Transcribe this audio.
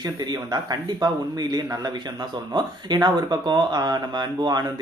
விஷயம் தெரிய வந்தா கண்டிப்பா உண்மையிலேயே நல்ல விஷயம் தான் சொல்லணும். ஏன்னா ஒரு பக்கம் நம்ம அன்பு ஆனந்த்.